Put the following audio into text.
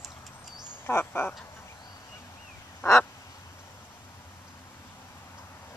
Up, up. Up.